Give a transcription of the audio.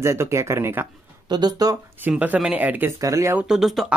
जाए तो क्या करने का। तो दोस्तों सिंपल सा मैंने एडजस्ट कर लिया हूँ। तो दोस्तों।